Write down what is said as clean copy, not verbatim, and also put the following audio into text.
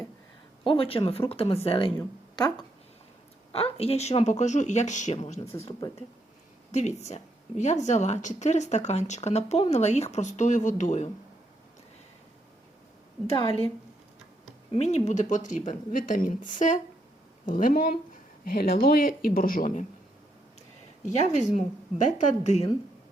Овочами, фруктами, зеленню. Так? А я ще вам покажу, як ще можна це зробити. Дивіться, я взяла 4 стаканчика, наповнила їх простою водою. Далі мені буде потрібен вітамін С, лимон, гель алоє і боржомі. Я візьму бетадин.